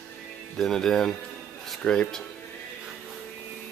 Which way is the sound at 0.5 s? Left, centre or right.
Centre.